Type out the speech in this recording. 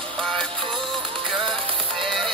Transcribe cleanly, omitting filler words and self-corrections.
My poker face.